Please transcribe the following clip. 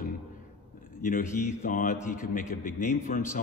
And, you know, he thought he could make a big name for himself.